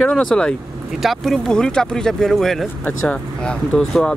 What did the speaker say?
ڪهڙو نسل آهي؟ هي ٽاپريون ڀوريون ٽاپريون چئبيون آهن اهي آهن. اڇا دوستو، آپ۔